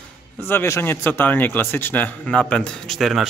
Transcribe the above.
Zawieszenie totalnie klasyczne, napęd 4x4.